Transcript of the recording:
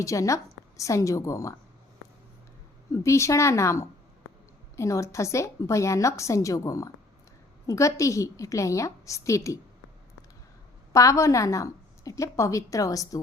ભયજનક સંજોગોમાં. ભીષણા નામ, એનો અર્થ થશે ભયાનક સંજોગોમાં. ગતિ એટલે અહીંયા સ્થિતિ. પાવના નામ એટલે પવિત્ર વસ્તુ.